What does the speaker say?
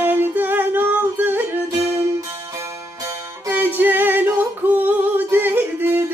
Elden aldırdın. Ecel oku dedi.